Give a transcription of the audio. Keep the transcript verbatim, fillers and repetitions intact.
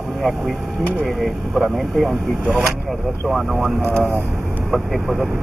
Alcuni acquisti e sicuramente anche i giovani adesso hanno un, qualche cosa di.